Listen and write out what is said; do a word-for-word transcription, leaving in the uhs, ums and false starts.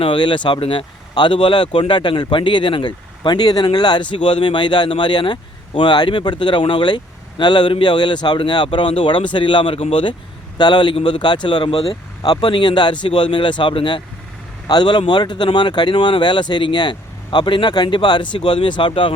வகையில் சாப்பிடுங்க. அதுபோல் கொண்டாட்டங்கள், பண்டிகை தினங்கள், பண்டிகை தினங்களில் அரிசி, கோதுமை, மைதா இந்த மாதிரியான அடிமைப்படுத்துகிற உணவுகளை நல்லா விரும்பிய வகையில் சாப்பிடுங்க. அப்புறம் வந்து உடம்பு சரியில்லாமல் இருக்கும்போது, தலைவலிக்கும் போது, காய்ச்சல் வரும்போது அப்போ நீங்கள் இந்த அரிசி கோதுமைகளை சாப்பிடுங்க. அதுபோல் முரட்டுத்தனமான கடினமான வேலை செய்கிறீங்க அப்படின்னா கண்டிப்பாக அரிசி கோதுமையை சாப்பிட்டாகணும்.